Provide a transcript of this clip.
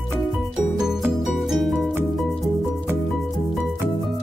(no speech)